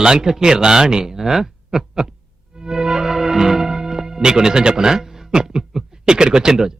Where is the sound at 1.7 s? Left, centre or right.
Centre.